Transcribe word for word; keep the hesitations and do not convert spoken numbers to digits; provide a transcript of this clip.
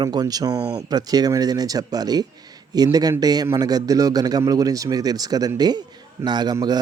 కొంచెం ప్రత్యేకమైనదనే చెప్పాలి. ఎందుకంటే మన గద్దెలో గనకమ్మల గురించి మీకు తెలుసు కదండి. నాగమ్మ గారు.